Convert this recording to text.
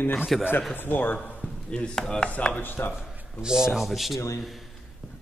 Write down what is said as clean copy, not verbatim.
Look at that. Except the floor is salvaged stuff. The walls, Salvaged. The ceiling.